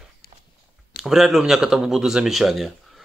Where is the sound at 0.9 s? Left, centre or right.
Centre.